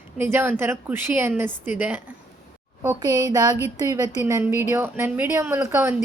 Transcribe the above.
ನಿಜ ಒಂಥರ ಖುಷಿ ಅನ್ನಿಸ್ತಿದೆ. ಓಕೆ, ಇದಾಗಿತ್ತು ಇವತ್ತಿನ ನನ್ನ ವಿಡಿಯೋ. ನನ್ನ ವಿಡಿಯೋ ಮೂಲಕ ಒಂದು.